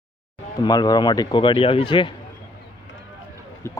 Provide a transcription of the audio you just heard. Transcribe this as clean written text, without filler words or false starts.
તો માલ ભરવા માટે ઇકો ગાડી આવી છે. ઇકો.